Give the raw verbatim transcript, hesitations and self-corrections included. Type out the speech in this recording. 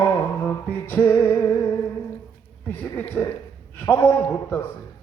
পিছে পিছে পিছে সমন ঘুরতেছে।